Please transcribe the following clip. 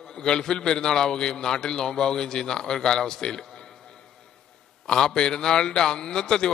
ഗൾഫിൽ പെരുന്നാളാവുകയും നാട്ടിൽ നോമ്പാവുകയും ചെയ്യുന്ന ഒരു കാലാവസ്ഥയിൽ ആ പെരുന്നാളിന്റെ അന്നത്തെ ദിവസം.